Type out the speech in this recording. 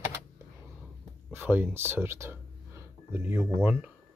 If I insert the new one.